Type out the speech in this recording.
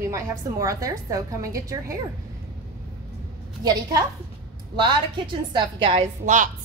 We might have some more out there, so come and get your hair. Yeti cup. A lot of kitchen stuff, you guys. Lots.